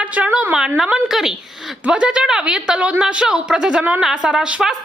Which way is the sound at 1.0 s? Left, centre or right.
Centre.